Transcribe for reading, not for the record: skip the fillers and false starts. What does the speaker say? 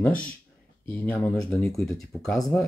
И няма нужда никой да ти показва.